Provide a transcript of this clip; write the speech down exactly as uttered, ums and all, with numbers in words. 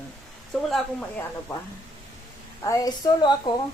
So wala akong maiano pa. Ay, solo ako.